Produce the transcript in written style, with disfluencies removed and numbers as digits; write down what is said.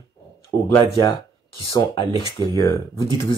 aux Gladia qui sont à l'extérieur. Vous dites vous